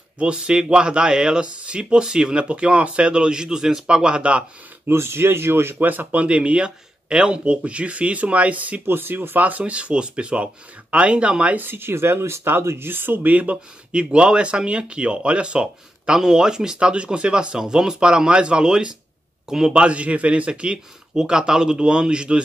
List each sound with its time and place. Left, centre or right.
0.2 s speech: centre
4.8 s speech: right
5.9 s speech: right
6.2 s speech: right
8.8 s speech: right
11.5 s speech: right; by 22.4 s centre